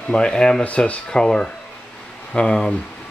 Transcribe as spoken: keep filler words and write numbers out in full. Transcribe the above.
My amethyst color. Um,